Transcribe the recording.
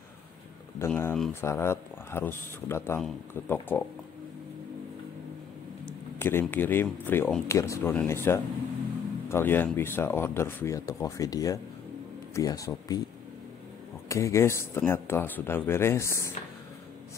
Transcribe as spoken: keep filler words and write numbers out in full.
Dengan syarat harus datang ke toko. Kirim-kirim free ongkir seluruh Indonesia. Kalian bisa order via Tokopedia, via Shopee. Oke guys, ternyata sudah beres.